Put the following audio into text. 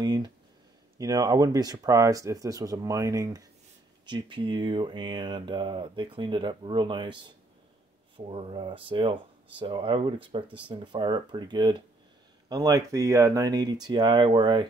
Clean. You know, I wouldn't be surprised if this was a mining GPU and they cleaned it up real nice for sale. So I would expect this thing to fire up pretty good. Unlike the 980 Ti where I